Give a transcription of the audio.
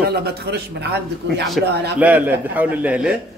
شاء الله ما تخرجش من عندك ويعملوها. لا لا، بحول الله لا.